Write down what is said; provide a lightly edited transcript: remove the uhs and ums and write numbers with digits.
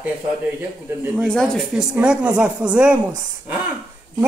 É só dois dias cuidando. Mas é difícil. Como é que nós vamos fazer, moço? Hã? Como